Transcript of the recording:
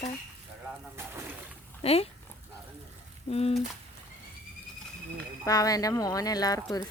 ഏ പാവ എന്റെ മോൻ എല്ലാവർക്കും ഒരു.